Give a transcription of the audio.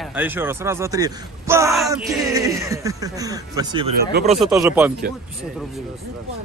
А еще раз, раз, два, три. Панки! Спасибо, ребят. Мы просто тоже панки. 50 рублей.